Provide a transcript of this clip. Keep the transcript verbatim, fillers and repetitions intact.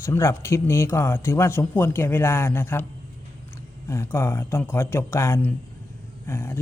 สำหรับคลิปนี้ก็ถือว่าสมควรแก่เวลานะครับ ก็ต้องขอจบการ